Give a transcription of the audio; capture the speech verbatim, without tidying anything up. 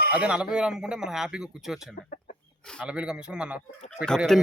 అదే నలభై వేలు అమ్ముకుంటే మనం హ్యాపీగా కూర్చోవచ్చండి. నలభై వేలు అమ్మేసుకుని మన పెట్టుబడి. కాకపోతే.